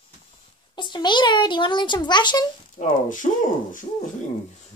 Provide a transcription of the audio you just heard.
Mr. Mater, do you want to learn some Russian? Oh, sure thing.